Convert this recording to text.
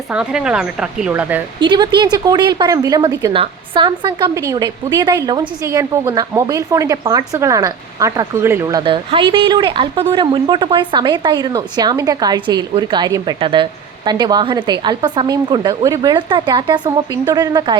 സാധനങ്ങളാണ് ട്രക്കിലുള്ളത്. 25 കോടിയിൽ പരം വിലമതിക്കുന്ന സാംസങ് കമ്പനിയുടെ പുതിയതായി ലോഞ്ച് ചെയ്യാൻ പോകുന്ന മൊബൈൽ ഫോണിന്റെ പാർട്സുകളാണ് ആ ട്രക്കുകളിലുള്ളത്. ഹൈവേയിലൂടെ അല്പദൂരം മുൻപോട്ട് പോയ സമയത്തായിരുന്നു ശ്യാമിന്റെ കാഴ്ചയിൽ ഒരു കാര്യം പെട്ടത്. തന്റെ വാഹനത്തെ അല്പസമയം കൊണ്ട് ഒരു വെളുത്ത ടാറ്റാ സുമോ പിന്തുടരുന്ന കാര്യം.